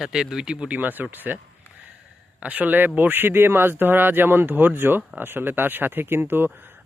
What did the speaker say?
সাথে দুইটি পুঁটি মাছ উঠছে। আসলে বড়শি দিয়ে মাছ ধরা যেমন ধৈর্য, আসলে তার সাথে কিন্তু